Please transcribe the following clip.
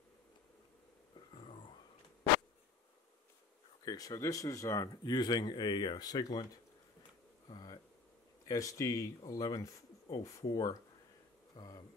Okay, so this is using a Siglent SD1104.